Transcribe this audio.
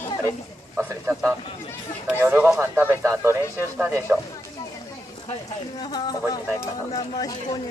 あれ、忘れちゃった。昨日夜ご飯食べた後練習したでしょ。覚えてないかな。